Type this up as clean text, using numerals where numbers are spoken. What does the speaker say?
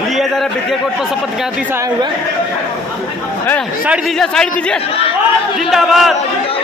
लिया जा रहा है बेतिया कोर्ट पर शपथ न्यायाधीश आया हुआ है। साइड दीजिए, साइड दीजिए। जिंदाबाद।